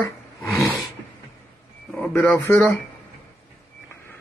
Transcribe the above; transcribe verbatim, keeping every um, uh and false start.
Bira fera.